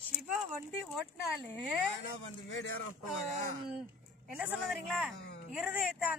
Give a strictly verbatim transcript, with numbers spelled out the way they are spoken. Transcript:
சிவா வண்டி ஓட்டினாலே என்ன பண்ணு மேடு ஏறம். ஆம், என்ன சொல்ல தெரியுங்களா, இருதயத்தை.